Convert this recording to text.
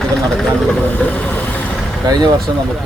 നടക്കാനുള്ളതുകൊണ്ട് കഴിഞ്ഞ വർഷം നമുക്ക്.